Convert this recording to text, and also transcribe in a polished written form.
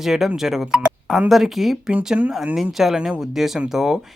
చేయడం జరుగుతుంది. అందరికీ పింఛన్ అందించాలనే ఉద్దేశంతో.